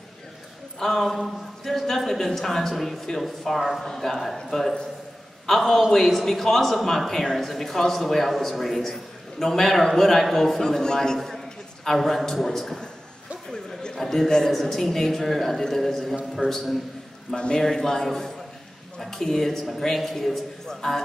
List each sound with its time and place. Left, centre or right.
0.7 s a man's voice: centre
10.6 s a man's voice: centre